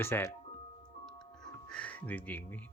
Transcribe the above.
Set. เด็กหญิงนี่